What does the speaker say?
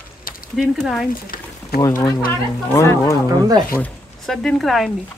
దీనికి రాయండి సార్. ఓయ్ ఓయ్ ఓయ్ ఓయ్ ఓయ్ ఓయ్. సార్ దీనికి రాయండి.